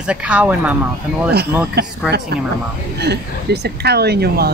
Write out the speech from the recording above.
There's a cow in my mouth and all its milk is squirting in my mouth. There's a cow in your mouth.